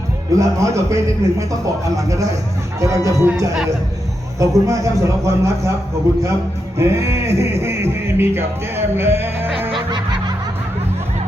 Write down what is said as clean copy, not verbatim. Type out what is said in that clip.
เวลาน้อยกว่าเป้นิดหนึ่งไม่ต้องบอกอันหลังก็ได้กำลังจะภูมิใจเลย ขอบคุณมากครับสำหรับความรักครับ ขอบคุณครับเฮ้ มีกับแก้มแล้ว